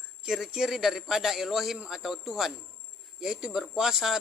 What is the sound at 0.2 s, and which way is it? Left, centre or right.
A man's voice, centre.